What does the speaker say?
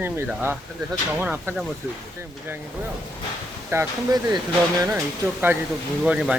입니다. 근데서 정원 앞 환자 모습 물량이고요. 자, 큰 배들이 들어오면은 이쪽까지도 물건이 많이.